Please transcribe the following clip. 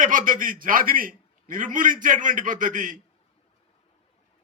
పద్ధతి, జాతిని నిర్మూలించేటువంటి పద్ధతి.